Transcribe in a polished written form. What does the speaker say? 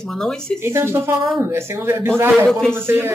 Mas não excessivo. Então, eu estou falando, é bizarro. Conteúdo É quando você.